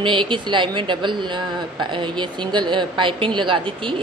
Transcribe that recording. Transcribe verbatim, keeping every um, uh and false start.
हमने एक ही सिलाई में डबल ये सिंगल पाइपिंग लगा दी थी।